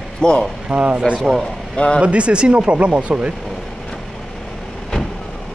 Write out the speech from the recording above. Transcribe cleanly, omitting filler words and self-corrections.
Small. Very small. But this AC no problem also, right?